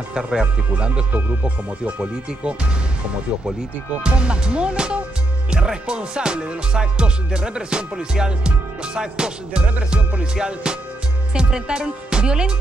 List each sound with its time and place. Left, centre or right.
0.1 s music: centre
1.1 s speech: right
4.0 s music: centre